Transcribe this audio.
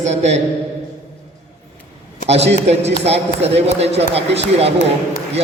जाते. अशीच त्यांची साथ सदैव त्यांच्या पाठीशी राहो.